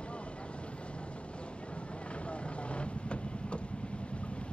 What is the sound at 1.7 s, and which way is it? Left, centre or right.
Vehicle, left.